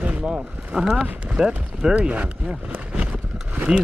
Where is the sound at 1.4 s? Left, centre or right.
Centre.